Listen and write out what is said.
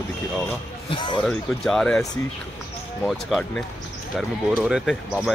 दिख रहा होगा। और अभी कुछ जा रहे हैं ऐसी मौज काटने, घर में बोर हो रहे थे। मामा।